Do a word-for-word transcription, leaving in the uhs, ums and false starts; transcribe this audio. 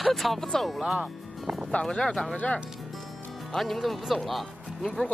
咋不走了？咋回事？咋回事？啊！你们怎么不走了？你们不是？